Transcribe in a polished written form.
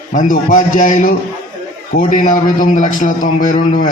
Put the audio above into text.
మంది ఉపాధ్యాయులు, 1,49,92,000.